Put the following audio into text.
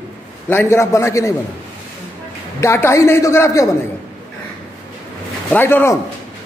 Line graph बना कि नहीं बना? डाटा ही नहीं तो ग्राफ क्या बनेगा? राइट और रॉन्ग?